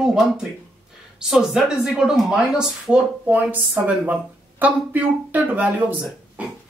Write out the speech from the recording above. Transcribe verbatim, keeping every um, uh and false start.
One three. So Z is equal to minus four point seven one, computed value of Z.